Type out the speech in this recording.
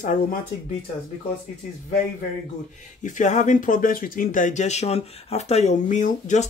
Aromatic bitters, because it is very, very good. If you're having problems with indigestion after your meal, just